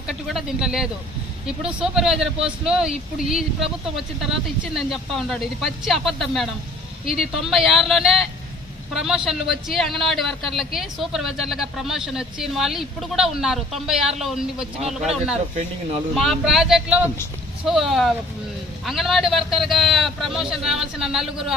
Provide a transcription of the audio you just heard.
ఒక్కటి కూడా దీంట్లో లేదు. ఇప్పుడు సూపర్వైజర్ పోస్టులు ఇప్పుడు ఈ ప్రభుత్వం వచ్చిన తర్వాత ఇచ్చిందని చెప్తా ఉన్నాడు. ఇది పచ్చి అబద్ధం మేడం. ఇది 96లోనే ప్రమోషన్లు వచ్చి అంగన్వాడీ వర్కర్లకి సూపర్వైజర్లుగా ప్రమోషన్ వచ్చిన వాళ్ళు ఇప్పుడు కూడా ఉన్నారు. 96లో ఉండి వచ్చిన వాళ్ళు కూడా ఉన్నారు. మా ప్రాజెక్ట్లో అంగన్వాడీ వర్కర్గా ప్రమోషన్ రావాల్సిన నలుగురు.